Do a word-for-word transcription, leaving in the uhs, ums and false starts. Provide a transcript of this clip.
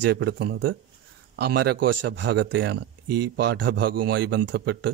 പരിചയപ്പെടുത്തുന്നത് അമരകോശ ഭാഗത്തെയാണ്. ഈ പാഠഭാഗവുമായി ബന്ധപ്പെട്ട്.